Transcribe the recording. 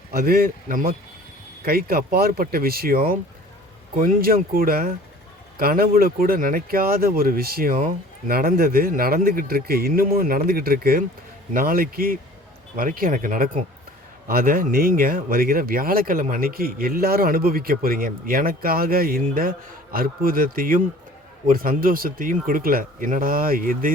அது நம்ம கைக்கு அப்பாற்பட்ட விஷயம். கொஞ்சம் கூட கனவுல கூட நினைக்காத ஒரு விஷயம் நடந்தது, நடந்துக்கிட்டு இருக்கு, இன்னமும் நடந்துக்கிட்டு இருக்கு. நாளைக்கு வரைக்கும் எனக்கு நடக்கும். அதை நீங்கள் வருகிற வியாழக்கிழமை அன்னைக்கு எல்லாரும் அனுபவிக்க போகிறீங்க. எனக்காக இந்த அற்புதத்தையும் ஒரு சந்தோஷத்தையும் கொடுக்கல. என்னடா எது?